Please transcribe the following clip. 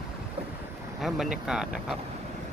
และบรรยากาศนะครับ